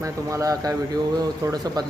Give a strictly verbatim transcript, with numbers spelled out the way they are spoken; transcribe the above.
नाही तुम्हाला काय व्हिडिओ थोडंसं बदल.